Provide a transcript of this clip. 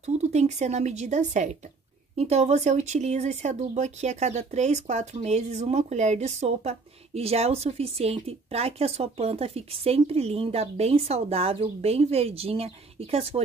Tudo tem que ser na medida certa. Então, você utiliza esse adubo aqui a cada 3, 4 meses, uma colher de sopa, e já é o suficiente para que a sua planta fique sempre linda, bem saudável, bem verdinha e com as folhas.